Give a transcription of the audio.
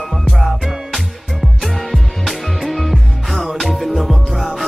I don't even know my problems.